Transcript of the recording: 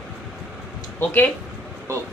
Okay.